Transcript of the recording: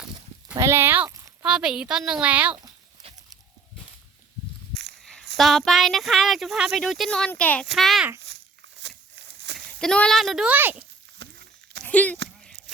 ไปแล้ว พ่อไปอีกต้นหนึ่งแล้ว ต่อไปนะคะ เราจะพาไปดูเจนวนแกะค่ะ เจนวนรอหนูด้วย